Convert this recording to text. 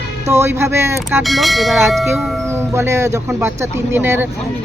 তো ওইভাবে কাটলো। এবার আজকেও বলে যখন বাচ্চা 3 দিনের।